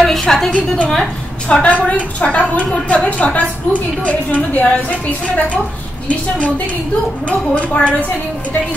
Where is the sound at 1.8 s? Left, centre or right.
Left.